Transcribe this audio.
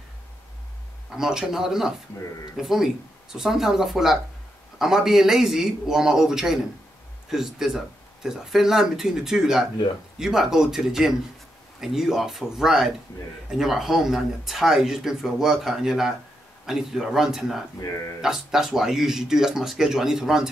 I'm not training hard enough. You feel me? So sometimes I feel like, am I being lazy or am I overtraining? Because there's a thin line between the two. Like, you might go to the gym and you are for ride, and you're at home now and you're tired, you've just been through a workout and you're like, I need to do a run tonight. That's what I usually do. That's my schedule. I need to run.